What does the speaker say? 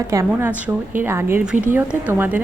কেমন আছো? এর আগের ভিডিওতে তোমাদের